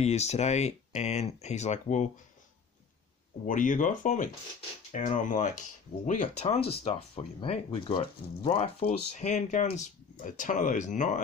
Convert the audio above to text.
He is today, and he's like, well, what do you got for me? And I'm like, well, we got tons of stuff for you, mate. We got rifles, handguns, a ton of those knives.